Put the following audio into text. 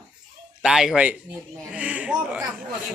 ตายค่อย นี่แม่